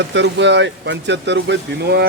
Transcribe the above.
75 रुपये, 75 रुपये तीन.